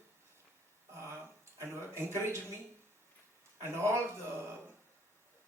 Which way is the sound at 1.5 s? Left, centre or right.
Right.